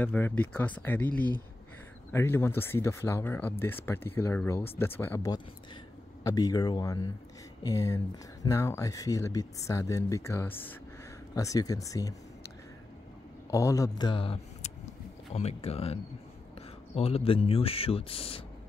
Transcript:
However, because I really want to see the flower of this particular rose, that's why I bought a bigger one. And now I feel a bit saddened because, as you can see, all of the, oh my god, all of the new shoots.